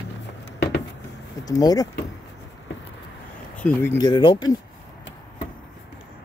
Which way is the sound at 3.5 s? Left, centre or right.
Centre.